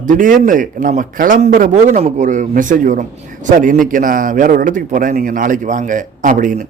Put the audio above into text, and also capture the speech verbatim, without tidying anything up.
திடீர்னு நம்ம கிளம்புற போது நமக்கு ஒரு மெசேஜ் வரும், சார் இன்றைக்கி நான் வேற ஒரு இடத்துக்கு போகிறேன், நீங்கள் நாளைக்கு வாங்க அப்படின்னு.